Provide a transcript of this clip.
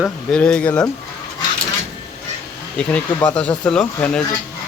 বের হয়ে গেলাম। এখানে একটু বাতাস আসছিল ফ্যানের।